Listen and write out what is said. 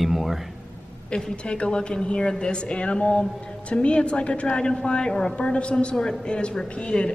Anymore. If you take a look in here, this animal, to me it's like a dragonfly or a bird of some sort. It is repeated.